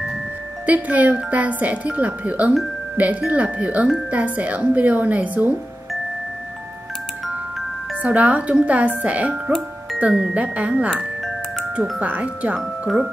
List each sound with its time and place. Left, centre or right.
0.7 s speech: centre
8.0 s speech: centre
12.5 s speech: centre